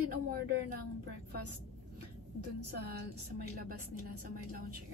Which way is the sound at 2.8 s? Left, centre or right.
Right.